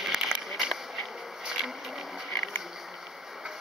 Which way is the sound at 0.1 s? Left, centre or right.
Centre.